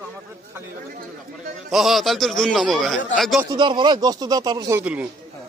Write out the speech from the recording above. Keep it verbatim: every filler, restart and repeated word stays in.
হ্যাঁ হ্যাঁ, তাহলে তোর দুর্নাম হবে। হ্যাঁ, গোস্ত দেওয়ার পরে, গোস্ত দেওয়ার তারপর ছবি তুলবো।